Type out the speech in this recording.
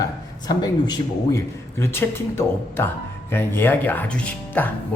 365일, 그리고 채팅도 없다. 그러니까 예약이 아주 쉽다. 뭐.